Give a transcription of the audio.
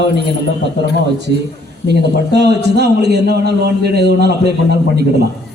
நீங்கள் நல்லா பத்திரமா வச்சு, நீங்கள் இந்த பட்டா வச்சு தான் உங்களுக்கு என்ன வேணாலும் லோன் கீன் எது வேணாலும் அப்ளை பண்ணாலும் பண்ணிக்கிடலாம்.